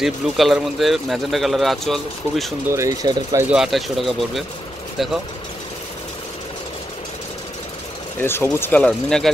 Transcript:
Deep blue কালারের মধ্যে magenta কালারের আঁচল, খুবই সুন্দর। এই শাড়িটার প্রাইসও 2800 টাকা পড়বে। দেখো এই সবুজ কালার, মিনাকারি।